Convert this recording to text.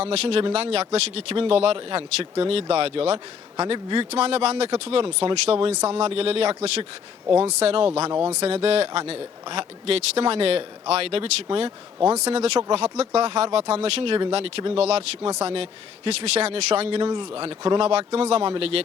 Vatandaşın cebinden yaklaşık 2000 dolar yani çıktığını iddia ediyorlar. Hani büyük ihtimalle ben de katılıyorum. Sonuçta bu insanlar geleli yaklaşık 10 sene oldu. Hani 10 senede hani geçtim hani ayda bir çıkmayı. 10 senede çok rahatlıkla her vatandaşın cebinden 2000 dolar çıkması hani hiçbir şey, hani şu an günümüz hani kuruna baktığımız zaman bile.